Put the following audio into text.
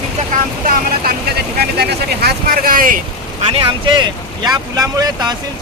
काम सुद्धा आम्हाला तालुक्याच्या ठिकाणी जाण्यासाठी हाच मार्ग आहे आणि आमचे या पुलामुळे तहसील.